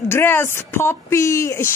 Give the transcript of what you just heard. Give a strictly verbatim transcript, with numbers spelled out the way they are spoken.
Dress poppy.